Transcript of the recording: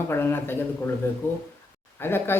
ಕ್ರಮಗಳನ್ನು ತೆಗೆದುಕೊಳ್ಳಬೇಕು. ಅದಕ್ಕಾಗಿ.